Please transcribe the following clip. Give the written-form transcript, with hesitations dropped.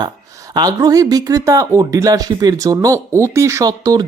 আগ্রহী বিক্রেতা ও ডিলারশিপের জন্য অতি সত্বর।